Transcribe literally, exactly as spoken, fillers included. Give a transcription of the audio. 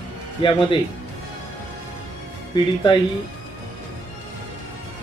यामध्ये पीडिता ही.